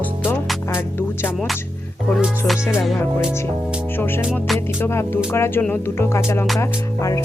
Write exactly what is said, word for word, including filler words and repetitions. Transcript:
পোস্ত আর দু চামচ হলুদ সর্ষে ব্যবহার করেছি। সর্ষের মধ্যে তিতো ভাব দূর করার জন্য দুটো কাঁচা লঙ্কা আর।